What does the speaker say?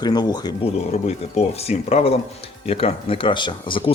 Хріновухи буду робити по всім правилам, яка найкраща закуска.